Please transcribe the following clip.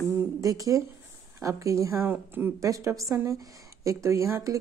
देखिए आपके यहाँ पेस्ट ऑप्शन है, एक तो यहाँ क्लिक।